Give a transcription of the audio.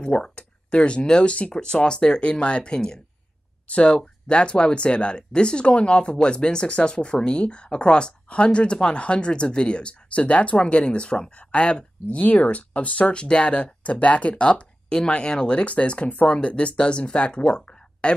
Worked. There's no secret sauce there, in my opinion. So that's what I would say about it. This is going off of what's been successful for me across hundreds upon hundreds of videos. So that's where I'm getting this from. I have years of search data to back it up in my analytics that has confirmed that this does in fact work.